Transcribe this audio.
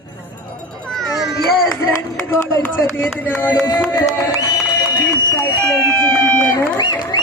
And yes, രണ്ട് goal അടിച്ച അദ്ദേഹത്തിന് ഒരു ഫുട്ബോൾ ഗിഫ്റ്റ് ആയിട്ട് ലഭിച്ചിരിക്കുകയാണ്.